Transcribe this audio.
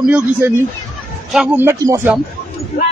Ni nga gisee nii, xeex bu metti moo fi am.